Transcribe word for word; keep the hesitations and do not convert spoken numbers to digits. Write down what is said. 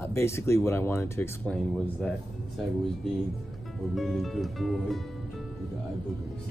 Basically, what I wanted to explain was that Cyber was being a really good boy with the eye boogers.